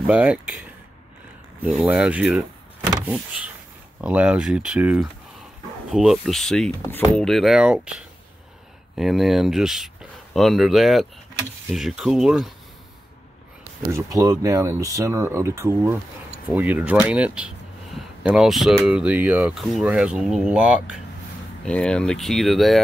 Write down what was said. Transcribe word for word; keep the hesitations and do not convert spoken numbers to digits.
Back that allows you to, whoops, allows you to pull up the seat and fold it out. And then just under that is your cooler. There's a plug down in the center of the cooler for you to drain it. And also the uh, cooler has a little lock, and the key to that.